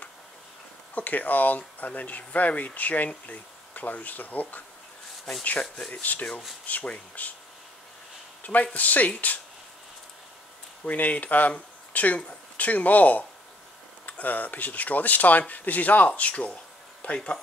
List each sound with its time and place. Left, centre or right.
0.9 s speech: left
5.6 s speech: centre
6.7 s speech: left
8.4 s a sound: left
8.7 s speech: left
10.9 s speech: left